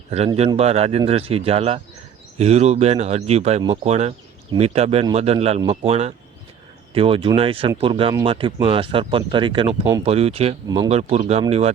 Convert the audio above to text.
રંજનબા રાજેન્દ્રસિંહ ઝાલા, હીરુબેન હરજીભાઈ મકવાણા, મિતાબેન મદનલાલ મકવાણા. તેઓ જૂના ઈસનપુર ગામમાંથી સરપંચ તરીકેનું ફોર્મ ભર્યું છે. મંગળપુર ગામની વાત.